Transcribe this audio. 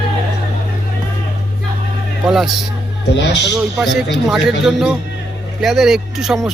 পলাশ। পলাশ। তবে ওই পাশে একটু মাঠের জন্য প্লেয়ারদের একটু সমস্যা।